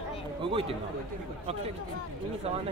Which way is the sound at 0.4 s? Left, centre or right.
Centre.